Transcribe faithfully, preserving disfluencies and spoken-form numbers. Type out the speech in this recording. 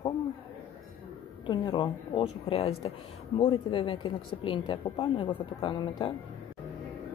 Ακόμα το νερό, όσο χρειάζεται. Μπορείτε βέβαια και να ξεπλύνετε από πάνω, εγώ θα το κάνω μετά.